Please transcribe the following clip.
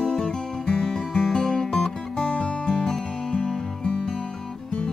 (no speech)